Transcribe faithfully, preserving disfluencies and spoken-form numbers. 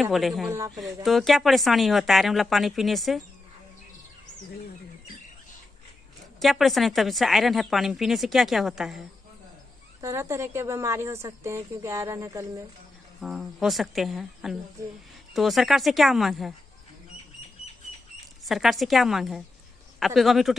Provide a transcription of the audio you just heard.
बोले हैं। तो क्या परेशानी होता है आयरन वाला पानी पीने से? क्या परेशानी होता है? आयरन है पानी में, पीने से क्या क्या होता है? तरह तरह के बीमारी हो सकते हैं क्योंकि आयरन है कल में। हाँ, हो सकते हैं। तो सरकार से क्या मांग है? सरकार से क्या मांग है? आपके गांव में टूटी।